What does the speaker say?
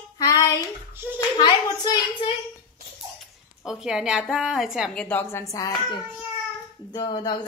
हाय हाय मोटसो इंचय. Okay, आनी आतां हयचे आमगे दोग जाण सारके दोग.